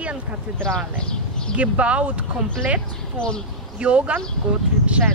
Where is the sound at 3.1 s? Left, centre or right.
Centre.